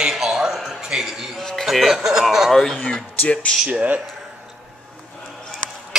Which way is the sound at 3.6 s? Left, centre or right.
Right.